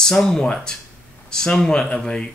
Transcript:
Somewhat of a